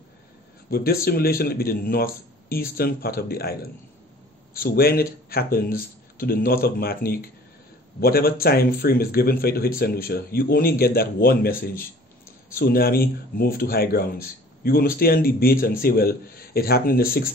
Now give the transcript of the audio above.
With this simulation, it'll be the northeastern part of the island. So when it happens to the north of Martinique, whatever time frame is given for it to hit St. Lucia, you only get that one message: tsunami, move to high grounds. You're going to stay and debate and say, well, it happened in the 6